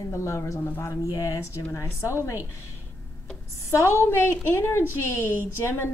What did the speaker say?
And the Lovers on the bottom. Yes, Gemini soulmate. Soulmate energy. Gemini.